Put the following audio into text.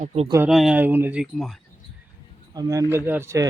આપણું ઘર અહીંયા આવ્યું નજીકમાં. આ મેન બજાર છે.